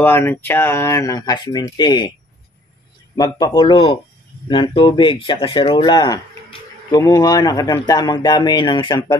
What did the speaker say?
Ng tsaa ng hasmin tea. Magpakulo ng tubig sa kaserola. Kumuha ng katamtamang dami ng sampagita.